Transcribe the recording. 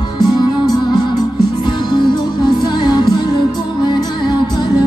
सपनों का साया पलकों में आया।